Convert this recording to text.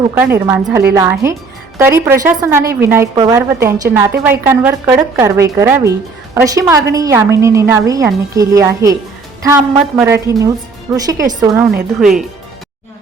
धोका निर्माण झालेला आहे. तरी प्रशासनाने विनायक पवार व त्यांच्या नातेवाईकांवर कडक कारवाई करावी, अशी मागणी यामिनी निनावे यांनी केली आहे. ठाम मत मराठी न्यूज, ऋषिकेश सोनवणे, धुळे.